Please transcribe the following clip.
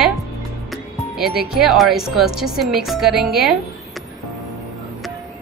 ये देखिए, और इसको अच्छे से मिक्स करेंगे।